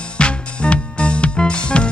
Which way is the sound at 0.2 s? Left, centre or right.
Left.